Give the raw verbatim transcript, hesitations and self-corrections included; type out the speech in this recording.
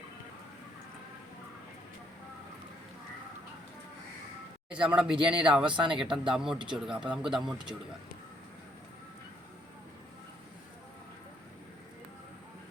നമ്മുടെ ബിരിയാണിയുടെ അവസാന ഘട്ടം ദം ഒട്ടിച്ചു കൊടുക്കുക. അപ്പോൾ നമുക്ക് ദം ഒട്ടിച്ചു കൊടുക്കാം.